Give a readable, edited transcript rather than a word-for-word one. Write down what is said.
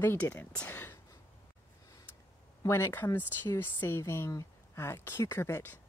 They didn't. When it comes to saving cucurbit